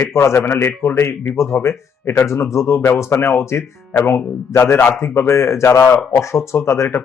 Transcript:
করা যাবে না, লেট করলেই বিপদ হবে। এটার জন্য দ্রুত ব্যবস্থা নেওয়া উচিত এবং যাদের আর্থিকভাবে যারা অসচ্ছল তাদের একটা।